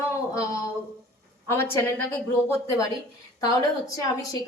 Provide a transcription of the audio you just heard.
আমার চ্যানেলটাকে গ্রো করতে পারি, তাহলে হচ্ছে আমি।